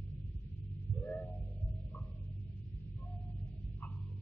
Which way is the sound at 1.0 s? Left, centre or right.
Centre.